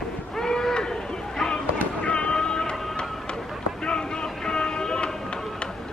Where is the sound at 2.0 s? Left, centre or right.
Left.